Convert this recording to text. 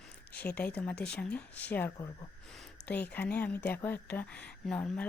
সেটাই তোমাদের সঙ্গে শেয়ার করব। তো এখানে আমি দেখো একটা নর্মাল।